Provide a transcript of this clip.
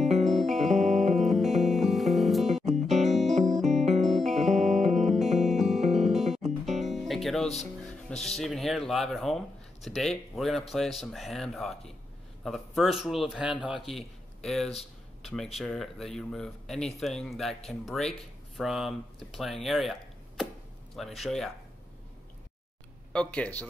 Hey kiddos, Mr. Steven here, live at home. Today we're going to play some hand hockey. Now the first rule of hand hockey is to make sure that you remove anything that can break from the playing area. Let me show you. Okay, so